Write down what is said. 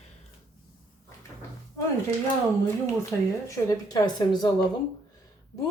Önce yağımı, yumurtayı şöyle bir kasemize alalım. Bu